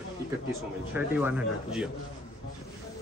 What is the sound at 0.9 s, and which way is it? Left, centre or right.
Speech, centre.